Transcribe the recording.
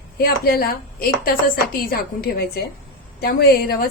हे आपल्याला 1 तासासाठी झाकून ठेवायचे आहे, त्यामुळे रवा.